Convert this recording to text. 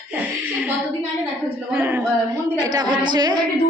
কতদিন আগে দেখা হয়েছিল বলো? মন্দির এটা হচ্ছে।